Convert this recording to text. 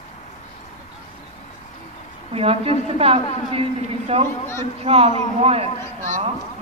We are just about to do the results for Charlie Wyatt's class.